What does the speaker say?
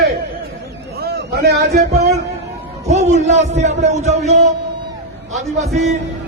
અને આજે પણ ખૂબ ઉલ્લાસથી આપણે ઉજવ્યો આદિવાસી.